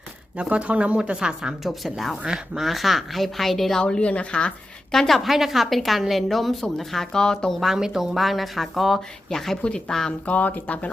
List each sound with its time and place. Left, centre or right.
0.3 s a woman's voice: right
1.6 s a woman's voice: centre
2.2 s a woman's voice: centre
2.6 s a woman's voice: centre
3.8 s a woman's voice: left
4.9 s a woman's voice: centre
7.8 s a woman's voice: centre
10.1 s speech: left